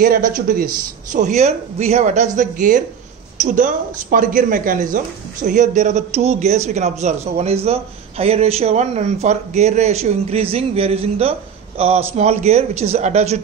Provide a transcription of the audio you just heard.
Gear attached to this. So here we have attached the gear to the spur gear mechanism. So here there are the two gears we can observe. So one is the higher ratio one, and for gear ratio increasing we are using the small gear which is attached.